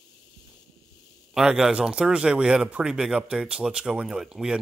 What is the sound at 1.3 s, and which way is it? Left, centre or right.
Speech, centre.